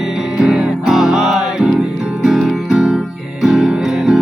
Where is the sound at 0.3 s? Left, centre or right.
Centre.